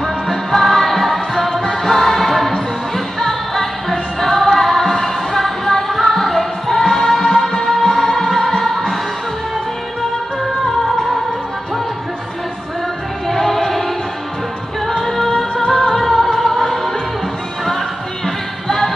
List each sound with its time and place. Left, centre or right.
0.3 s music: centre
13.3 s music: centre